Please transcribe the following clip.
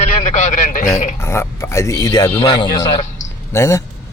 తెలియదు కాదులేండి. అది ఇది అభిమానం నాన్న. నాయనా.